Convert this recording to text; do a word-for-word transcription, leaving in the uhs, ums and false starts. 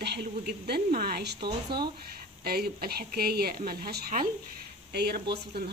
حلو جدا مع عيش طازة، يبقى الحكاية ملهاش حل. يا رب وصفه النهارده.